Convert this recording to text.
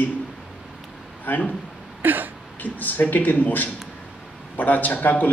And set it in motion. बड़ा चक्का को।